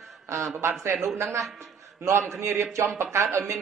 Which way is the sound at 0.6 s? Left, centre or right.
Right.